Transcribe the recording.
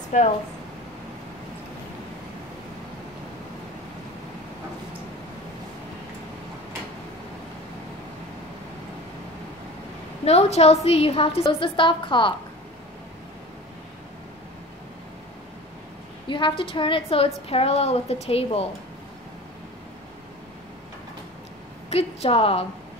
Spills. No, Chelsea, you have to close the stopcock. You have to turn it so it's parallel with the table. Good job.